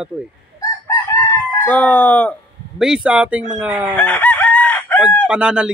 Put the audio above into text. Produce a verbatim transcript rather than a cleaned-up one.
To eh. So, based sa ating mga pagpananaliksik.